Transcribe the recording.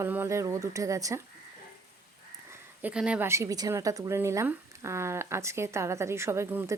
ঝলমলে রোদ উঠে গেছে। এখানে বাসি বিছানাটা তুলে নিলাম। আর আজকে তাড়াতাড়ি সবাই ঘুম থেকে।